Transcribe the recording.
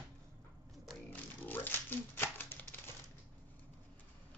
Wayne Gretzky.